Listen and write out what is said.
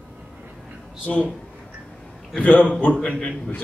So if you have good content which